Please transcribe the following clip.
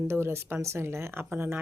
எந்த ஒரு ரெஸ்பான்ஸும் இல்லை. அப்போ நான்.